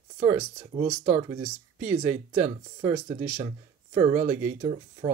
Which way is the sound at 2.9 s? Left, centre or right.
Right.